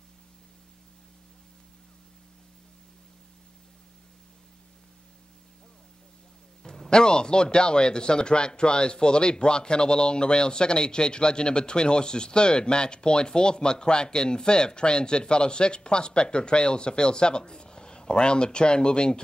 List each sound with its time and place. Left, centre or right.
6.9 s a man's voice: left